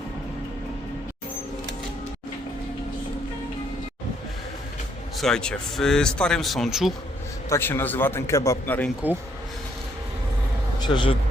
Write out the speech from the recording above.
Słuchajcie, w Starym Sączu, tak się nazywa ten kebab na rynku. Myślę, że